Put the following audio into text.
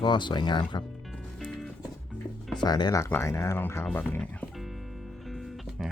ก็สวยงามครับ ใส่ได้หลากหลายนะรองเท้าแบบนี้